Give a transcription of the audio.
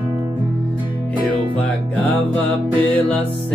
Eu vagava pela